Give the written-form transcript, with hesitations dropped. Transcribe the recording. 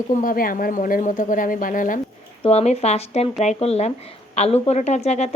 এরকমভাবে আমার মনের মতো করে আমি বানালাম। তো আমি first time try করলাম আলু পরোটার জায়গাতে।